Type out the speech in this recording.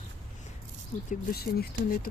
От якби ще ніхто не.